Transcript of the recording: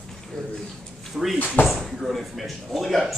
Three pieces of congruent information. I've only got